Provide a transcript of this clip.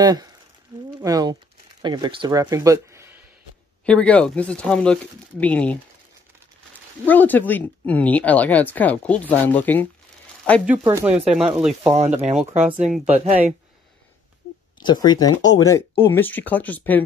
Well, I can fix the wrapping, but here we go. This is Tom Nook Beanie. Relatively neat. I like it. It's kind of cool design looking. I do personally say I'm not really fond of Animal Crossing, but hey, it's a free thing. Oh, and mystery collector's pin.